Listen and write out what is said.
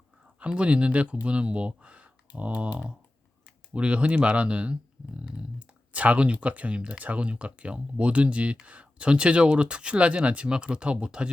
한 분 있는데 그분은 뭐 우리가 흔히 말하는 작은 육각형입니다. 작은 육각형. 뭐든지 전체적으로 특출나진 않지만 그렇다고 못하지.